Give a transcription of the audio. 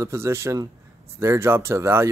The position. It's their job to evaluate.